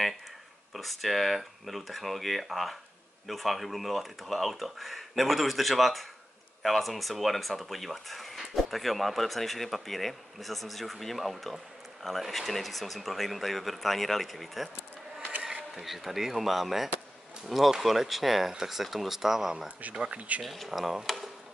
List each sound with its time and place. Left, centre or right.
0.7 s speech: centre
15.7 s speech: centre
20.0 s speech: right
20.4 s speech: centre